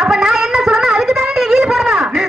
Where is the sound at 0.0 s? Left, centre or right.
Centre.